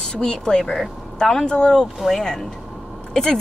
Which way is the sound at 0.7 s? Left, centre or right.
Centre.